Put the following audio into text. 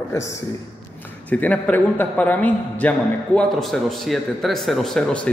Creo que sí. Si tienes preguntas para mí, llámame 407-300-6.